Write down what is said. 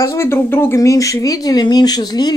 Вы друг друга меньше видели, меньше злили.